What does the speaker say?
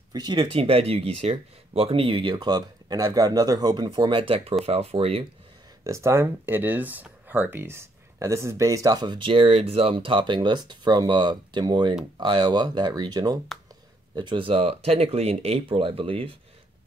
Rashid of Team Bad Yugis here. Welcome to Yu-Gi-Oh! Club, and I've got another Hoban format deck profile for you. This time, it is Harpies. Now, this is based off of Jared's topping list from Des Moines, Iowa, that regional. Which was technically in April, I believe.